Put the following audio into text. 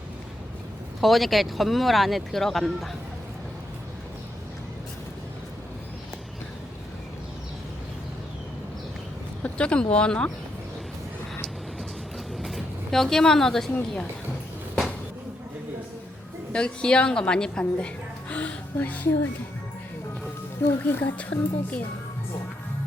더우니까 건물 안에 들어간다. 저쪽엔 뭐하나? 여기만 와도 신기하다. 여기 귀여운 거 많이 판대. 와, 시원해. 여기가 천국이야.